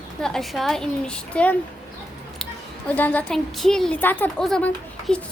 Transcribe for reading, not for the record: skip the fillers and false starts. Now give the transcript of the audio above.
Da aşağı inmiştim. O yüzden zaten kirli. Zaten o zaman hiç.